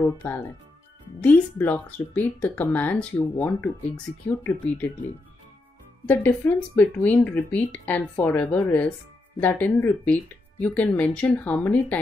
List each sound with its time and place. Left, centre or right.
0.0 s speech: centre
6.0 s speech: centre